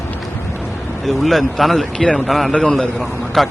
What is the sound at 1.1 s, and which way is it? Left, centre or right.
Speech, centre.